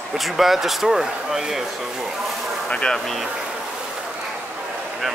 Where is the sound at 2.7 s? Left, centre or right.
Centre.